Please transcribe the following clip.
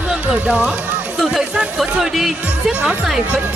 Hương ở đó, dù thời gian có trôi đi, chiếc áo dài vẫn.